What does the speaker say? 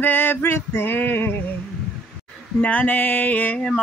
Everything. 9 a.m.